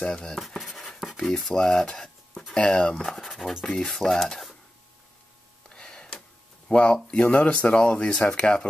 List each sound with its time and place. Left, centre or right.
0.0 s speech: centre
3.2 s speech: centre
3.6 s speech: centre
5.7 s a sound: centre
6.7 s speech: centre